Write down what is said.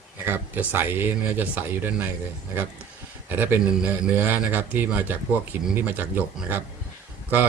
นะครับ จะใสเนื้อจะใสอยู่ด้านในเลยนะครับ แต่ถ้าเป็นเนื้อนะครับที่มาจากพวกหินที่มาจากหยกนะครับ ก็